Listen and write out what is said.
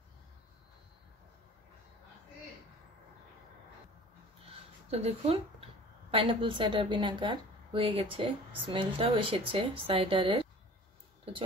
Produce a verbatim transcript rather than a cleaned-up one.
তো দেখুন, pineapple cider vinegar হয়ে গেছে, স্মেলটাও এসেছে সাইডারের। তো।